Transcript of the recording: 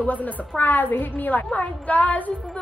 It wasn't a surprise. It hit me like, oh my gosh, this is the